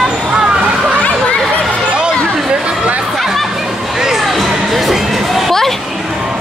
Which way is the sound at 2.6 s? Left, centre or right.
Right.